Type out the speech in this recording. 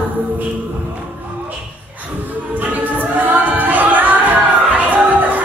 When you kiss me on the playground.